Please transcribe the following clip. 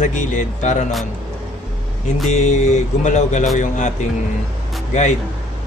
Sa gilid para nun hindi gumalaw-galaw yung ating guide.